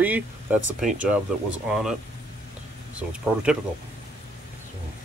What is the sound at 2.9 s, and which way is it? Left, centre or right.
Speech, centre.